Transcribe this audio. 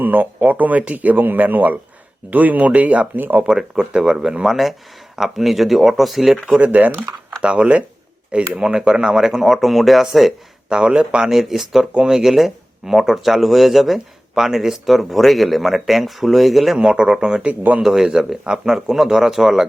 Automatic এবং manual দুই মোডেই আপনি অপারেট করতে পারবেন। মানে আপনি যদি অটো সিলেক্ট করে দেন, তাহলে এই যে মনে করেন আমার এখন অটো মোডে আছে, তাহলে পানির স্তর কমে গেলে মোটর চালু হয়ে যাবে, পানির স্তর ভরে গেলে মানে ট্যাঙ্ক ফুল হয়ে গেলে মোটর অটোমেটিক বন্ধ হয়ে যাবে, আপনার কোনো ধরা ছোঁয়া লাগবে।